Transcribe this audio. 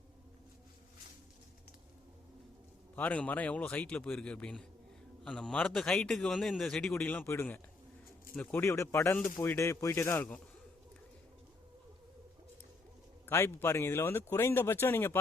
பாருங்கள் மரம் எவ்வளோ ஹைட்டில் போயிருக்கு அப்படின்னு. அந்த மரத்து ஹைட்டுக்கு வந்து இந்த செடி கொடியெல்லாம் போயிடுங்க. இந்த கொடி அப்படியே படர்ந்து போயிட்டே தான் இருக்கும். காய்ப்பு பாருங்கள். இதில் வந்து குறைந்தபட்சம் நீங்கள்